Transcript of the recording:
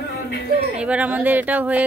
এবার আমাদের এটা হয়ে।